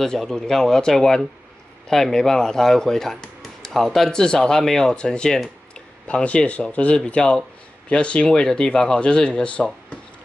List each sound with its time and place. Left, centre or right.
0.0 s speech: centre